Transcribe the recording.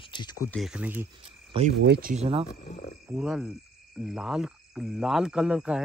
चीज को देखने की। भाई वो एक चीज है ना, पूरा लाल लाल कलर का है।